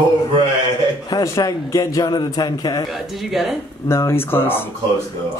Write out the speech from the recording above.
Brag. Hashtag get Jonah to 10K. God, did you get it? No, he's close. I'm close though.